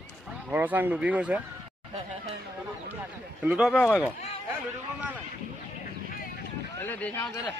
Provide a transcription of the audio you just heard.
ঘৰৰ চাং ডুবি গৈছে। Lutopé okai ko?